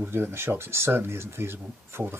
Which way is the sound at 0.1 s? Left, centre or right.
Right.